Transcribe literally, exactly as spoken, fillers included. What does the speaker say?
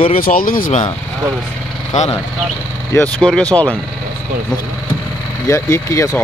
Skorga soldingizmi? Qani? Ya skorga soling. Ya ikkiga sol.